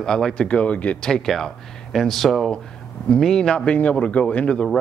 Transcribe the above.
I like to go and get takeout. And so me not being able to go into the